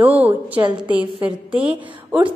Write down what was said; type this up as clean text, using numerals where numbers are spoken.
चलते फिरते उठ।